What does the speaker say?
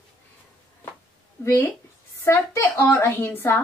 वे सत्य और अहिंसा।